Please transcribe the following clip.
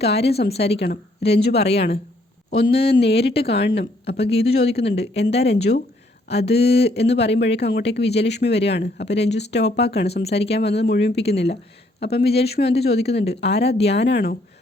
കാര്യം സംസാരിക്കണം, രഞ്ജു പറയാണ്. ഒന്ന് നേരിട്ട് കാണണം. അപ്പം ഗീതു ചോദിക്കുന്നുണ്ട്, എന്താ രഞ്ജു അത് എന്ന് പറയുമ്പോഴേക്കും അങ്ങോട്ടേക്ക് വിജയലക്ഷ്മി വരികയാണ്. അപ്പോൾ രഞ്ജു സ്റ്റോപ്പാക്കാണ്, സംസാരിക്കാൻ വന്നത് മുഴുമിപ്പിക്കുന്നില്ല. അപ്പം വിജയലക്ഷ്മി വന്ന് ചോദിക്കുന്നുണ്ട്, ആരാ, ധ്യാനാണോ?